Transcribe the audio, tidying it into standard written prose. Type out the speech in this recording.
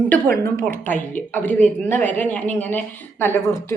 പെണ്ണും പുറത്തായില്ല. അവർ വരുന്ന വരെ ഞാനിങ്ങനെ നല്ല വൃത്തി.